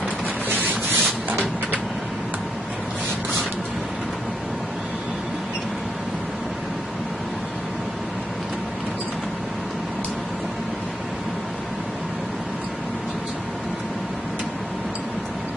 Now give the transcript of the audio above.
(no speech)